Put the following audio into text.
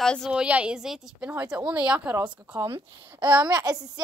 Also ja, ihr seht, ich bin heute ohne Jacke rausgekommen. Ja, es ist sehr